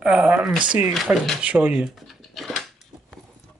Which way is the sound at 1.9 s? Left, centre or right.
Centre.